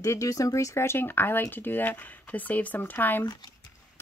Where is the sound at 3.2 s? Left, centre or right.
Left.